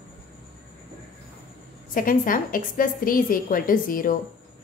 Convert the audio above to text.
Second sum, x plus 3 is equal to 0.